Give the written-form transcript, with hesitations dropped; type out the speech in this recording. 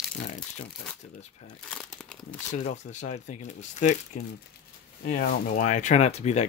All right, let's jump back to this pack. Set it off to the side thinking it was thick, and yeah, I don't know why. I try not to be that